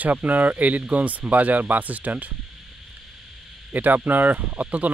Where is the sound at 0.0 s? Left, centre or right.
Right.